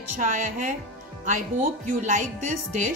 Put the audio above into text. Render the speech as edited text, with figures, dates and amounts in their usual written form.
अच्छा आया है। I hope you like this dish.